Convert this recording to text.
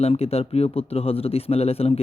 তার প্রিয় পুত্র হজরত ইসমাইল আলাইহিস সালামকে।